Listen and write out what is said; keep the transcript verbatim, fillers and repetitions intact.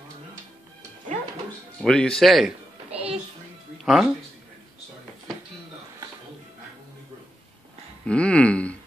What do you say? Huh? Mmm.